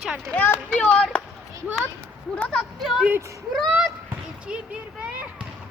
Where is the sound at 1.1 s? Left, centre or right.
Centre.